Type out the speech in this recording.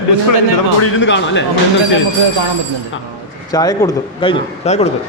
Display നമുക്ക് ഇവിടെ ഇരുന്ന് കാണാം അല്ലേ? നമുക്ക് കാണാൻ പറ്റുന്നുണ്ട്. ചായ കൊടുത്തു കഴിഞ്ഞു, ചായ കൊടുത്തു.